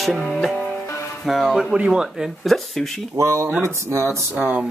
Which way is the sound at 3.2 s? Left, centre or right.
Right.